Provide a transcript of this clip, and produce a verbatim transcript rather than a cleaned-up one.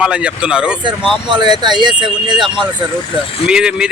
అమ్మాలని చెప్తున్నారు. సార్, మామూలుగా అయితే ఐఎస్ఐ ఉండేది అమ్మాలి సార్ రూట్లో. మీది మీది.